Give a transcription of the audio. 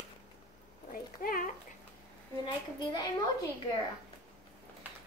Like that. And then I could be the emoji girl.